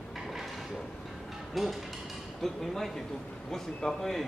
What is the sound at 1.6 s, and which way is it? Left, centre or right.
A man's voice, centre.